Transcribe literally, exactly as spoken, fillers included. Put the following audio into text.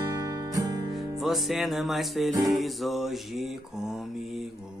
Você não é mais feliz hoje comigo.